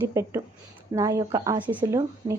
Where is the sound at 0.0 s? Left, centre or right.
Centre.